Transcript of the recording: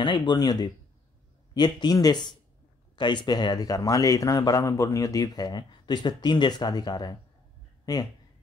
है ना, ये बोर्नियो द्वीप, ये 3 देश का इस पे है अधिकार। मान लिया इतना में बड़ा में बोर्नियो द्वीप है तो इस पे 3 देश का अधिकार है, ठीक है।